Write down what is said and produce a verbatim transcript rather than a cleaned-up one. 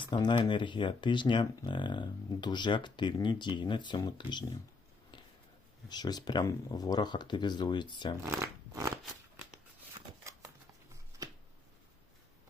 Основна енергія тижня – дуже активні дії на цьому тижні. Щось прям ворог активізується.